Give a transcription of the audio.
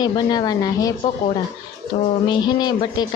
બનાવવાના હે પકોડા. તો મેં હેને બટેકા.